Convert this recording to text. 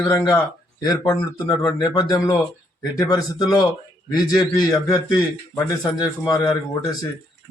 తీవ్రంగా ఏర్పడుతున్నటువంటి నేపథ్యంలో ఎట్టి పరిస్థితుల్లో బీజేపీ అభ్యర్థి బండి సంజయ్ కుమార్ గారికి ఓటేసి.